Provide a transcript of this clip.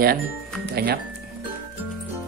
Banyak.